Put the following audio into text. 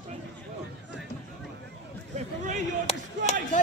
Referee, you're a disgrace!